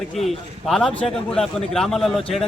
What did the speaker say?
పాలాభిషేకం కూడా కొన్ని గ్రామాలలో చేయడం.